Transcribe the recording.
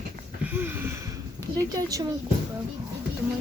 Дитячому купе. Тому